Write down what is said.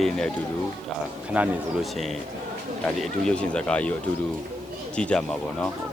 နဲ့အတူတူဒါခဏနေဆိုလို့ရှိရင်ဒါဒီအတူရုပ်ရှင်ဇာတ်ကားကြီးကိုအတူတူကြည့်ကြမှာပေါ့နော်။